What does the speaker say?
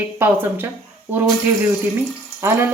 एक पाव चमचा उरवून ठेवली होती मी. आलं.